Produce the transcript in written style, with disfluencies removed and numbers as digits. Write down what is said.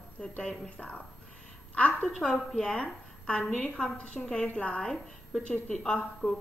so don't miss out. After 12 p.m, our new competition goes live, which is the Offschool